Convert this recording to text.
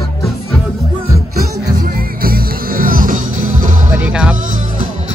สวัสดีครับ